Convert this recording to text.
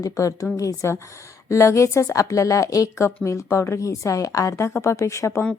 परतून घ्यायचं. लगेचच आपल्याला 1 cup milk powder घ्यायचा आहे. अर्धा कपापेक्षा पण.